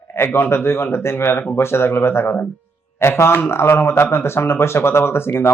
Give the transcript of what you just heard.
1 ঘন্টা, 2 ঘন্টা, 3 ঘন্টা এরকম বসে থাকলে ব্যথা করে না। এখন আল্লাহর রহমতে আপনাদের সামনে বসে কথা বলতেছি, কিন্তু।